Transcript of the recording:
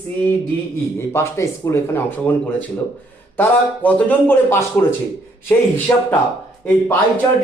C, D, E এই পাঁচটা school এখানে অংশগ্রহণ করেছিল। তারা কতজন করে পাশ করেছে সেই হিসাবটা এই পাই চার্ট।